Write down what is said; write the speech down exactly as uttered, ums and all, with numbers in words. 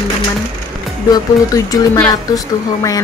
Teman-teman. dua puluh tujuh ribu lima ratus tuh lumayan.